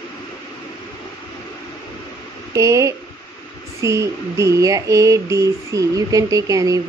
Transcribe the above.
ACD या ADC, you can take any.